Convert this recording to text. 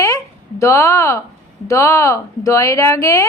দ, দ, দয়ের আগে।